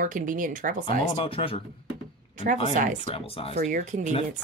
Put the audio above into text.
More convenient and travel sized. I'm all about treasure. Travel sized. Travel sized. For your convenience.